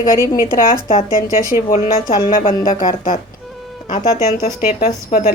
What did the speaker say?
गरीब मित्र असतात त्यांच्याशी बोलणं चालणं बंद करतात. आता त्यांचं स्टेटस बदल.